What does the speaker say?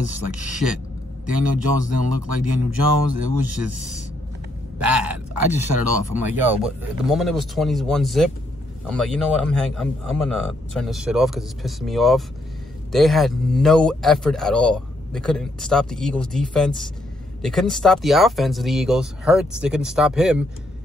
Like shit. Daniel Jones didn't look like Daniel Jones. It was just bad. I just shut it off. I'm like, yo, what? The moment it was 21 zip, I'm like, you know what? I'm gonna turn this shit off because it's pissing me off. They had no effort at all. They couldn't stop the Eagles defense. They couldn't stop the offense of the Eagles. Hurts, they couldn't stop him.